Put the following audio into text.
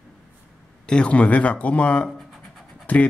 Έχουμε βέβαια ακόμα τρία.